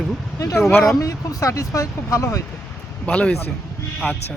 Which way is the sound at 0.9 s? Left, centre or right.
Left.